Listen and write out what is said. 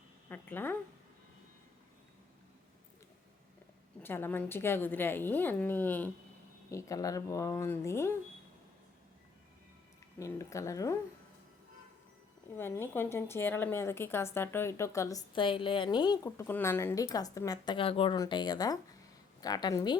అట్లా చాలా మంచిగా కుదిరాయి అన్నీ. ఈ కలర్ బాగుంది, నిండు కలరు. ఇవన్నీ కొంచెం చీరల మీదకి కాస్త అటో ఇటో కలుస్తాయిలే అని కుట్టుకున్నానండి. కాస్త మెత్తగా కూడా ఉంటాయి కదా కాటన్వి.